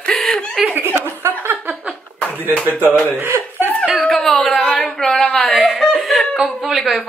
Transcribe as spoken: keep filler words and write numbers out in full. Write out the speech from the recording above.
Tiene espectadores, ¿eh? Es como grabar un programa de... con público de